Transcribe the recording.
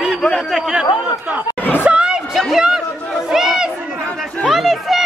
Sahip çıkıyor. Siz polisi.